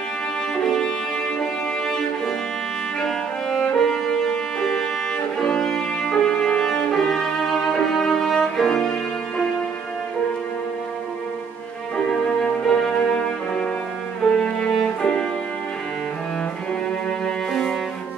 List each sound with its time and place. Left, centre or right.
0.7 s music: centre
3.6 s music: centre
12.1 s music: centre
14.2 s music: centre